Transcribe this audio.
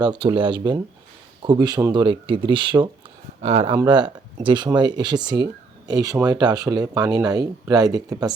চলে আসবেন, খুবই সুন্দর একটি দৃশ্য। আর আমরা যে সময় এসেছি এই সময়টা আসলে পানি নাই, প্রায় দেখতে পাচ্ছি।